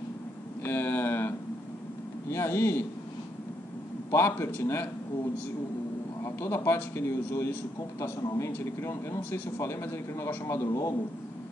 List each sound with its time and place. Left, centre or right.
0.7 s speech: left
4.1 s speech: left
6.2 s speech: left